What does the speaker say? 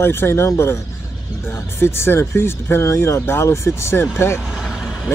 Wipes ain't nothing but a 50 cent a piece, depending on, you know, $1.50 pack.